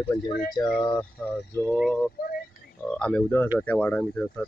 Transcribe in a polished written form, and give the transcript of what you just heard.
पंचायतीच्या जो आंबे उदक आसा त्या वार्डान भितर आसा.